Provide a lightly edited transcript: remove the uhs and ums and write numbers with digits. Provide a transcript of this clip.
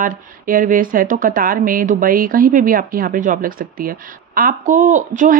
Airways है, तो कतार में, दुबई, कहीं पे भी आपकी यहाँ पे जॉब लग सकती है। आपको जो है।